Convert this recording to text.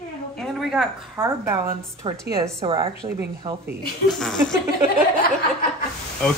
And we got carb balanced tortillas, so we're actually being healthy.